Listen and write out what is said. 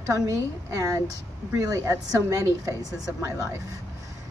On me, and really at so many phases of my life.